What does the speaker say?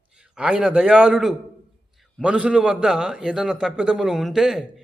ఆయన దయాళుడు. మనుషుల వద్ద ఏదైనా తప్పిదములు ఉంటే